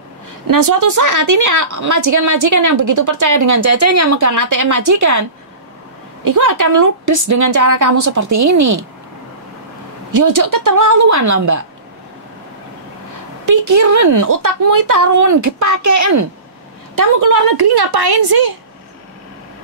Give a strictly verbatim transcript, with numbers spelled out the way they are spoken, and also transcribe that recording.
Nah, suatu saat ini majikan-majikan yang begitu percaya dengan cecenya megang A T M majikan, itu akan ludes dengan cara kamu seperti ini. Yo ojo keterlaluan lah, Mbak. Pikirin, utakmu taruhin, pakaiin. Kamu keluar negeri ngapain sih?